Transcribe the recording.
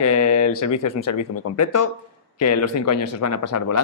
Que el servicio es un servicio muy completo, que los 5 años se os van a pasar volando.